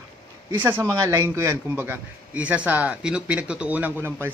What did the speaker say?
Isa sa mga line ko yan, kumbaga. Isa sa pinagtutuunan ko ng pansin.